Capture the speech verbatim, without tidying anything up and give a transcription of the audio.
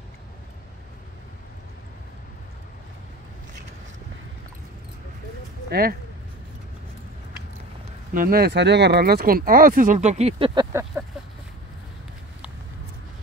¿Eh? No es necesario agarrarlas con... ¡Ah! Se soltó aquí.